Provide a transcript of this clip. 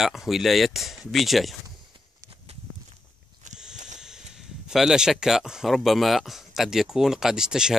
ولاية بجاية. فلا شك ربما قد يكون قد استشهد.